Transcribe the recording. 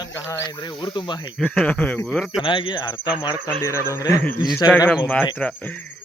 ಅಂದ್ರೆ ಊರು ತುಂಬಾ ಹೈ. ಊರ್ ಚೆನ್ನಾಗಿ ಅರ್ಥ ಮಾಡ್ಕೊಂಡಿರೋದು ಅಂದ್ರೆ ಇನ್ಸ್ಟಾಗ್ರಾಮ್ ಮಾತ್ರ.